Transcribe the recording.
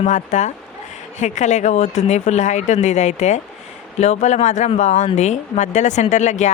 మా అత్త ఎక్కలేకపోతుంది, full height ఉంది ఇదైతే. లోపల మాత్రం బాగుంది, మధ్యలో సెంటర్లో.